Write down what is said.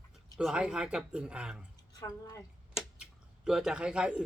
ตัวคล้ายๆกับอึ่งอ่าง ครั้งแรก ตัวจะคล้ายๆอึ่ง